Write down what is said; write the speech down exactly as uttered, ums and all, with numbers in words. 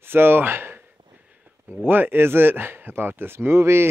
So, what is it about this movie?